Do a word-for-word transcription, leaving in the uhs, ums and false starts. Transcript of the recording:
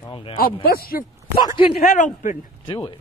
I'll bust your fucking head open. Do it.